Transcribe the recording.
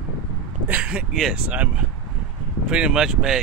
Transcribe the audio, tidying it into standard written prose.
Yes, I'm pretty much back.